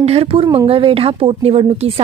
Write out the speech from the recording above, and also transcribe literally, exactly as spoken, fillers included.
Pandharpur Mangalvedha पोटनिवडणुकीसाठी.